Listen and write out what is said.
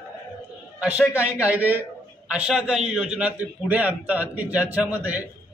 असे काही कायदे, अशा काही योजना ते पुढे आणतात की ज्याच्यामध्ये.